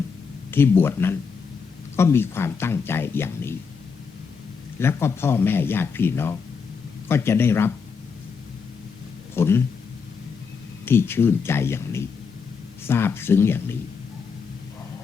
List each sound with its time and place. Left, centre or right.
0.5 s speech: centre
4.8 s speech: centre
9.3 s speech: centre
10.8 s speech: centre